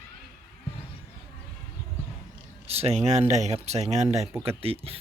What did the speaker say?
ใช้งานได้ครับ ใช้งานได้ปกติ